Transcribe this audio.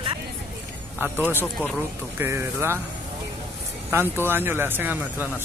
A todos esos corruptos que de verdad tanto daño le hacen a nuestra nación.